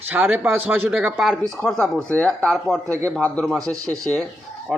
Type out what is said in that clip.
550-600 টাকা per piece খরচা পড়ছে। তারপর থেকে ভাদ্র মাসের শেষে।